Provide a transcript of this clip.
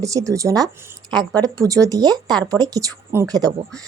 দুজনা একবারে পুজো দিয়ে তারপরে কিছু মুখে দেবো।